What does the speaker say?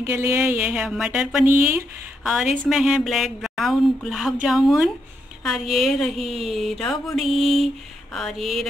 के लिए ये है मटर पनीर और इसमें है ब्लैक ब्राउन गुलाब जामुन और ये रही रबड़ी और ये।